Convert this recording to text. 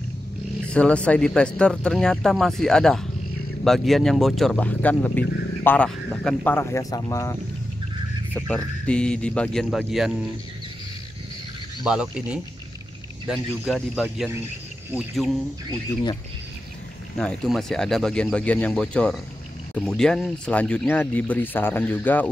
Selesai diplester ternyata masih ada bagian yang bocor, bahkan lebih parah, bahkan parah ya, sama seperti di bagian-bagian balok ini dan juga di bagian ujung-ujungnya. Nah, itu masih ada bagian-bagian yang bocor. Kemudian selanjutnya diberi saran juga.